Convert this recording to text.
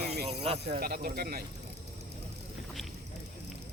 তার দরকার নাই।